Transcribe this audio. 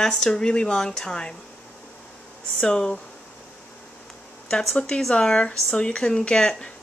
Last a really long time. So that's what these are. So you can get